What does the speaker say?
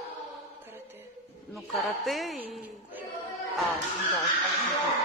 Каратэ. Ну, каратэ и... А, да.